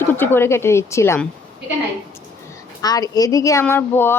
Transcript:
কুচি করে কেটে নিচ্ছিলাম। আর এদিকে আমার বর।